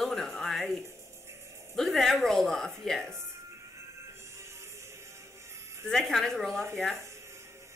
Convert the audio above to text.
Luna, alright. Look at that roll off, yes. Does that count as a roll off? Yeah.